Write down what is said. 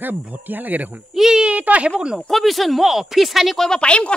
ভটিয়া লাগে দেখোন। ই তই সেইবোৰ নকবিচোন, মই অফিচানি কৰিব পাৰিম।